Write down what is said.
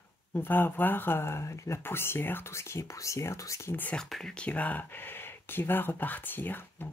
On va avoir la poussière, tout ce qui est poussière, tout ce qui ne sert plus, qui va repartir. Donc